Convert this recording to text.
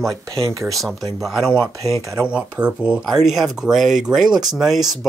Like pink or something, but I don't want pink. I don't want purple. I already have gray. Gray looks nice, but